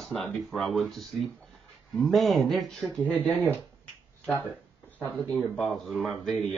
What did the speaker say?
Night before I went to sleep. Man, they're tricky. Hey, Daniel, stop it. Stop licking your balls in my video.